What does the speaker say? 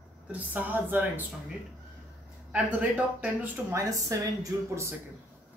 तर 6000 angstrom unit at the rate of 10 to -7 joule per second.